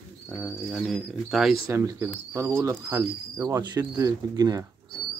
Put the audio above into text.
يعني انت عايز تعمل كده، فأنا بقول لك حل: اوعى تشد الجناح.